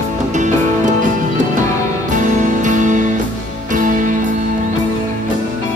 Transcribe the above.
(no speech)